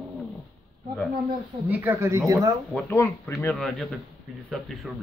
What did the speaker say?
Да. Как на Мерседес. Не как оригинал. Ну, вот он примерно где-то 50 тысяч рублей.